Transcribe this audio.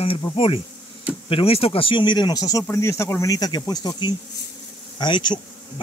El propóleo. Pero en esta ocasión, miren, nos ha sorprendido esta colmenita que ha puesto aquí. Ha hecho